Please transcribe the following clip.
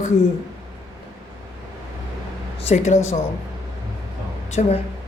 คือ sec กำลังสอง ใช่ไหม